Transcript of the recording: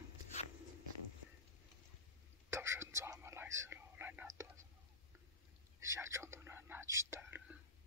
Thaum sawv ntxov mas laib xwb los laib nag tuaj xwb los, xya tsaus ntuj no nag tsis tawm lawm.